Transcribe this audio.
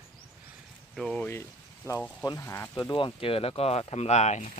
โดยเราค้นหาตัวด้วงเจอแล้วก็ทำลายนะครับ